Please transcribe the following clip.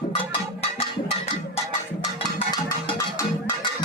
(no speech)